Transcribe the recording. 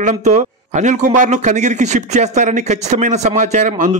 ఉండడంతో అనిల్ కుమార్ ను కనిగిరికి షిఫ్ట్ చేస్తారని ఖచ్చితమైన సమాచారం అందుతుంది.